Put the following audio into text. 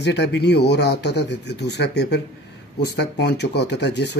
Exit अभी नहीं हो रहा होता था, दूसरा पेपर उस तक पहुंच चुका होता था, जिस।